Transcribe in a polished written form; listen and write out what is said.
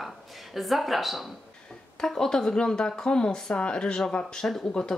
Zapraszam! Tak oto wygląda komosa ryżowa przed ugotowaniem.